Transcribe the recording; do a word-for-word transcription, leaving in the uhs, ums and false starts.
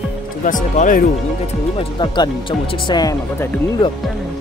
Chúng ta sẽ có đầy đủ những cái thứ mà chúng ta cần cho một chiếc xe mà có thể đứng được.